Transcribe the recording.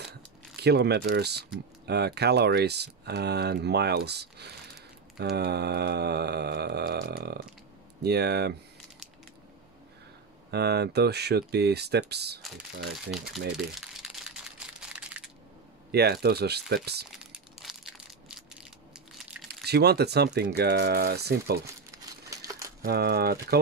kilometers, calories and miles. Yeah, and those should be steps, if I think maybe. Yeah, those are steps. She wanted something simple. The